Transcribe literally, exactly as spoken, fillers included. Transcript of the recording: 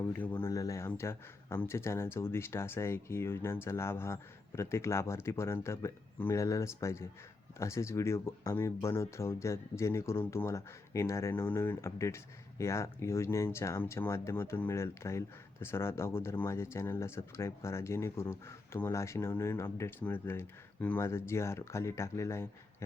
Video बनवलेला आहे. आमच्या आमच्या चॅनलचं उद्दिष्ट असं आहे की योजनांचा लाभ हा प्रत्येक लाभार्थीपर्यंत मिळालेलाच पाहिजे. असेच व्हिडिओ आम्ही बनवत राहू, ज्या जेणेकरून तुम्हाला येणाऱ्या नवनवीन अपडेट्स या योजनांच्या आमच्या माध्यमातून मिळत राहील. तर सर्वात अगोदर माझ्या चॅनलला सबस्क्राईब करा, जेणेकरून तुम्हाला अशी नवनवीन अपडेट्स मिळत राहील. मी माझा जी आर खाली टाकलेला आहे.